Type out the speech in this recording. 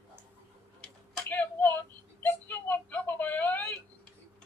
I can't watch. Can someone cover my eyes?